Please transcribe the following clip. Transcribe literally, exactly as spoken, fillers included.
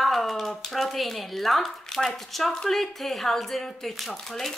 Uh, proteinella, white chocolate e hazelnut e chocolate.